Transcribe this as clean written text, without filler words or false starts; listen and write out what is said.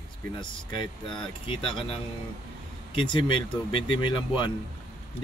Sa Pinas, kahit kikita ka ng 15 mil to 20 mil ang buwan,